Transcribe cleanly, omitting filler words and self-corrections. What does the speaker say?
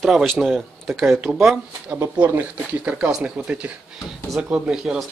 Травочная такая труба. Об опорных таких каркасных вот этих закладных я рассказывал.